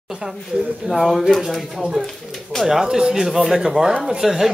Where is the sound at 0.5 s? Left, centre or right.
Right.